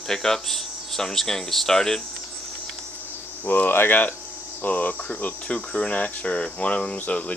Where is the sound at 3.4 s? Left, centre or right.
Left.